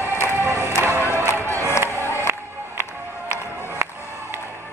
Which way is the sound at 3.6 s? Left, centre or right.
Right.